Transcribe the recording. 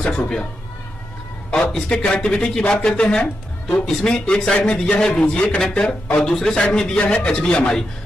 रुपया। और इसके कनेक्टिविटी की बात करते हैं तो इसमें एक साइड में दिया है VGA connector और दूसरे साइड में दिया है HDMI।